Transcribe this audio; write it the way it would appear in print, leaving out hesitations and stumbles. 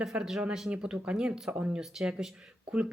Fart, że ona się nie potłukła. Nie wiem, co on niósł, czy jakąś kulkę.